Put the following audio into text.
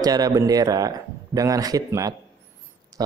Upacara bendera dengan khidmat.